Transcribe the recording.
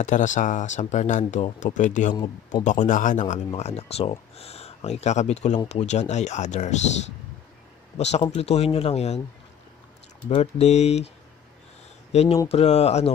Nakatira sa San Fernando, po pwede hong mabakunahan ng aming mga anak. So, ang ikakabit ko lang po dyan ay others. Basta kumpletuhin nyo lang yan. Birthday. Yan yung ano,